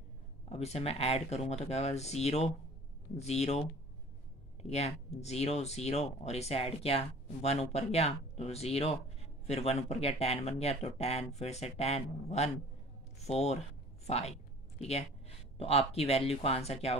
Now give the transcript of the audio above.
अब इसे मैं ऐड करूँगा तो क्या होगा, 0 0, ठीक है, 0 0, और इसे ऐड किया 1 ऊपर गया तो 0, फिर 1 ऊपर गया 10 बन गया तो 10, फिर से 10 1 4 5, ठीक है। तो आपकी वैल्यू का आंसर क्या होगा?